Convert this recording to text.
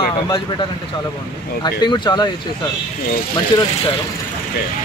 అంబాజీపేట కంటే చాలా బాగుంది. యాక్టింగ్ కూడా చాలా చేశారు, మంచి రోల్ ఇచ్చారు. ఓకే.